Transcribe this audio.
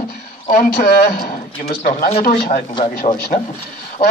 Und ihr müsst noch lange durchhalten, sage ich euch. Ne?